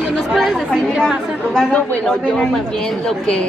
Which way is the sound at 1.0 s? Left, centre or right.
Centre.